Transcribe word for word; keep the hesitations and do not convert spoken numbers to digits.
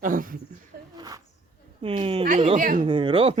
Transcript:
Ro.